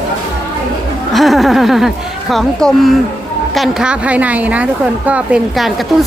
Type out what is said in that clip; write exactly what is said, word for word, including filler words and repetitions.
ของกรมการค้าภายในนะ ทุกคนก็เป็นการกระตุ้น